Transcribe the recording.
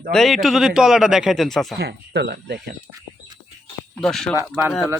তাই একটু যদি তলাটা দেখাইতেন চাচা। হ্যাঁ, তোলা দেখেন দর্শক, বানতলা।